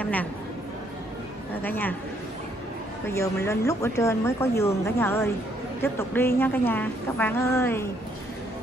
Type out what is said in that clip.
Nè. Rồi cả nhà. Bây giờ mình lên lúc ở trên mới có giường cả nhà ơi. Tiếp tục đi nha cả nhà, các bạn ơi.